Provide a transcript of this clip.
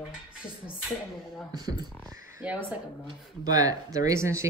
It's just been sitting there though. Yeah, it was like a month. But the reason she